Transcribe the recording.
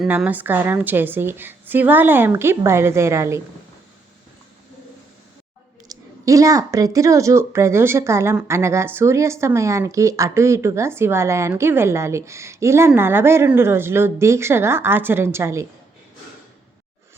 నమస్కారం చేసి శివాలయంకి బయలుదేరాలి. ఇలా ప్రతిరోజు ప్రదోషకాలం అనగా సూర్యాస్తమయానికి అటు ఇటుగా శివాలయానికి వెళ్ళాలి. ఇలా 42 రోజులు దీక్షగా ఆచరించాలి.